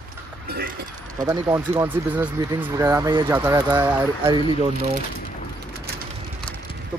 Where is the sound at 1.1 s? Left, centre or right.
Centre.